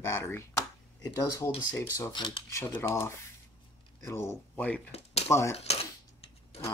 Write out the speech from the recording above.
Battery. It does hold a save, so if I shut it off, it'll wipe, but